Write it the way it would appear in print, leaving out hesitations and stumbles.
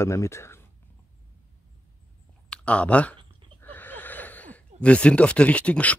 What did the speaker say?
Mehr mit. Aber wir sind auf der richtigen Spur.